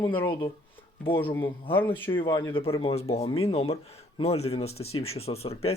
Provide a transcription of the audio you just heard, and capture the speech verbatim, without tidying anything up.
Народу Божому, гарних чаювань, до перемоги з Богом. Мій номер нуль дев'яносто сім шістсот сорок п'ять.